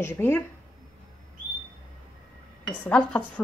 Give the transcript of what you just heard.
جبير، نص معلقه.